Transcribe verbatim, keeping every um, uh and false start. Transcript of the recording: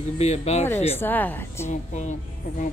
It could be a What is battleship. that?